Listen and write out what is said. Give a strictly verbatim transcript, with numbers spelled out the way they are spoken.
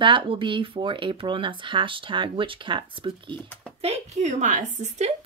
That will be for April, and that's hashtag WitchCatSpooky. Thank you, my assistant.